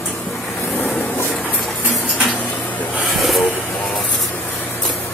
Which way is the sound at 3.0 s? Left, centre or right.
Centre.